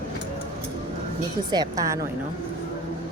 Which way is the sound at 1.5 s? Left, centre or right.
Centre.